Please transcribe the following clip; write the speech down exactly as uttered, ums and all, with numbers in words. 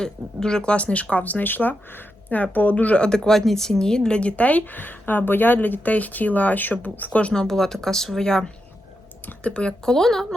Дуже класний шкаф знайшла е, по дуже адекватній ціні для дітей. Е, Бо я для дітей хотіла, щоб в кожного була така своя, типу як колона. Ну,